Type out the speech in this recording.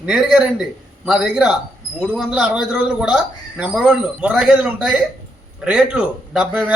నేరుగా రండి. మా దగ్గర 365 రోజులు కూడా నెంబర్ 1 ముర్రా గేదెలు ఉంటాయి. రేట్లు 70,000.